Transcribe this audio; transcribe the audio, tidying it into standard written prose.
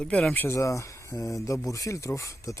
Zabieram się za dobór filtrów do